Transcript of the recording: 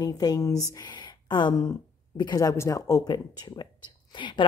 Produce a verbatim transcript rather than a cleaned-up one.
things, um, because I was now open to it. But